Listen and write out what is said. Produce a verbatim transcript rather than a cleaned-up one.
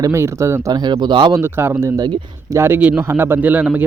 ಕಡಿಮೆ ಇರ್ತದೆ ಅಂತಲೇ ಹೇಳ್ಬೋದು. ಆ ಒಂದು ಕಾರಣದಿಂದಾಗಿ ಯಾರಿಗೆ ಇನ್ನೂ ಹಣ ಬಂದಿಲ್ಲ, ನಮಗೆ.